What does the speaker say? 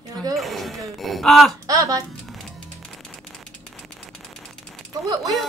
You wanna go or should we go? Ah! Ah, bye. But we